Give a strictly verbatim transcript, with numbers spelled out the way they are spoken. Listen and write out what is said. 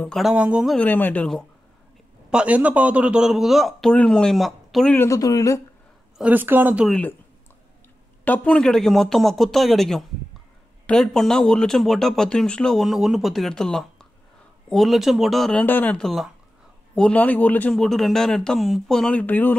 கடன் வாங்குவாங்க, விரயமாயிட்டே இருக்கும். ப எந்த பாவத்தோட தொடர்பு இருக்குதோ தொழில் மூலயமா. தொழில் எந்த தொழில்? ரிஸ்க்கான தொழில். டப்புன்னு கிடைக்கும், மொத்தமாக குத்தாக கிடைக்கும். ட்ரேட் பண்ணால் ஒரு லட்சம் போட்டால் பத்து நிமிஷத்தில் ஒன்று ஒன்று பத்துக்கு எடுத்துடலாம். ஒரு லட்சம் போட்டால் ரெண்டாயிரம் எடுத்துடலாம். ஒரு நாளைக்கு ஒரு லட்சம் போட்டு ரெண்டாயிரம் எடுத்தால் முப்பது நாளைக்கு இருபது.